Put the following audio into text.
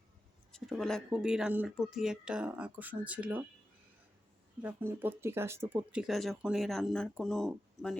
ছোটোবেলায় খুবই রান্নার প্রতি একটা আকর্ষণ ছিল। যখনই পত্রিকা আসতো, পত্রিকায় যখনই রান্নার কোনো মানে।